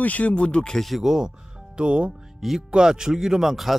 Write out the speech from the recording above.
키우시는 분도 계시고 또 잎과 줄기로만.